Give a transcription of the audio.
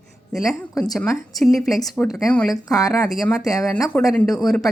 இதில் கொஞ்சமாக chilli flakes போட்டிருக்கேன். உங்களுக்கு காரம் அதிகமாக தேவைன்னா கூட ஒரு.